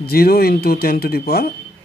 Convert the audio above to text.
0 into 10 to the power.